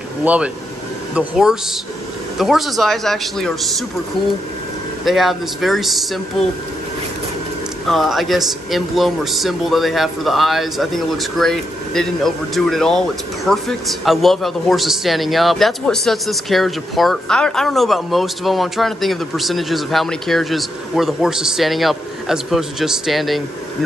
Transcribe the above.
Love it. The horse's eyes actually are super cool. They have this very simple, I guess, emblem or symbol that they have for the eyes. I think it looks great. They didn't overdo it at all. It's perfect. I love how the horse is standing up. That's what sets this carriage apart. I don't know about most of them. I'm trying to think of the percentages of how many carriages where the horse is standing up as opposed to just standing.